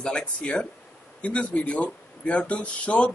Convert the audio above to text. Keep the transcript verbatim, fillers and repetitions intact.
Alex here. In this video, we have to show